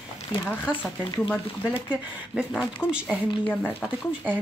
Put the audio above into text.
فيها، خاصة نتوما دوك بالك ما عندكمش أهمية، ما تعطيكمش.